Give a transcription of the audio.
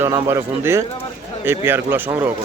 নাম্বারে ফোন দিয়ে এই পেয়ারগুলো সংগ্রহ করুন।